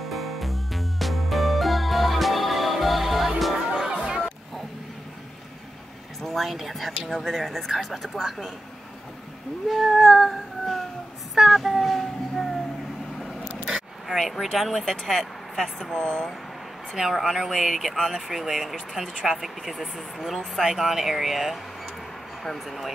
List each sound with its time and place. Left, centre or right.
0.1 s music: centre
6.2 s speech: centre
9.7 s child singing: centre
11.3 s a sound: centre
13.7 s speech: centre
16.0 s speech: centre
16.9 s speech: centre